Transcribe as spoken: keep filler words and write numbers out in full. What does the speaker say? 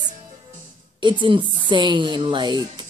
It's insane. Like,